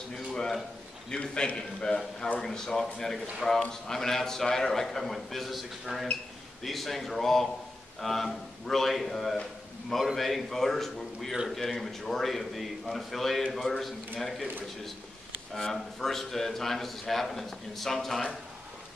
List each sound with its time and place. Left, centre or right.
0.1 s a sound: centre
1.1 s a man's voice: centre
3.4 s a man's voice: centre
3.8 s a man's voice: centre
15.5 s a man's voice: centre